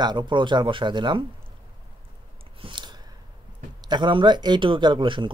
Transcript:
4, উপরেও 4 বসায় দিলাম। এখন আমরা এইটুকু ক্যালকুলেশন।